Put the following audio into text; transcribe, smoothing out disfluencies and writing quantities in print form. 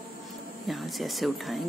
यहाँ से ऐसे उठाएंगे।